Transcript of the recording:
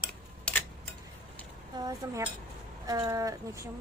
សម្រាប់នេះខ្ញុំ។